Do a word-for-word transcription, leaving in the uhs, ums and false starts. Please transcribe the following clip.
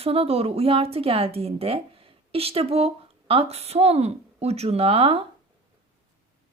Aksona doğru uyartı geldiğinde işte bu akson ucuna.